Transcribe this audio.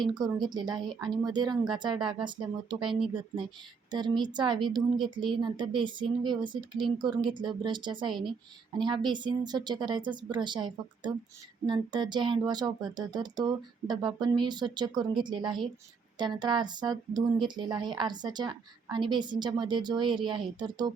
Clean करून घेतलेला आहे आणि मध्ये रंगाचा डाग असल्यामुळे तो काही निघत नाही. तर मी चावी धुवून घेतली, नंतर बेसिन व्यवस्थित क्लीन करून घेतलं ब्रशच्या साहाय्याने आणि हा बेसिन स्वच्छ करायचाच ब्रश आहे फक्त. नंतर जे हँडवॉश वापरतो तर तो डबा पण मी स्वच्छ करून घेतलेला आहे. त्यानंतर आरसा धुवून घेतलेला आहे. आरसाच्या आणि बेसिनच्या मध्ये जो एरिया आहे तर तो.